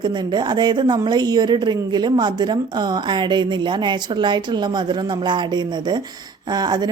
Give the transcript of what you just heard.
അതായത് നമ്മൾ ഈ ഒരു ഡ്രിങ്കിൽ മധുരം ആഡ് ചെയ്യുന്നില്ല, നാച്ചുറലായിട്ടുള്ള മധുരം നമ്മൾ ആഡ് ചെയ്യുന്നത്. അതിന്.